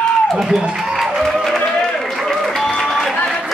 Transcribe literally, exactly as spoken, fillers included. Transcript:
Gracias.